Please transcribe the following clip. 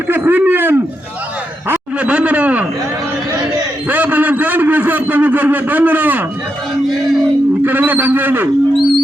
Union బంధన జయప్రదం చేయండి. దేశవ్యాప్తంగా జరిగే బంధన ఇక్కడ కూడా బంద్ చేయండి.